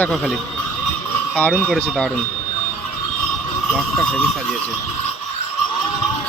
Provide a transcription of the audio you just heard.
দেখো খালি, দারুণ করেছে, দারুণ। বাঁকটা হেভি সাজিয়েছে।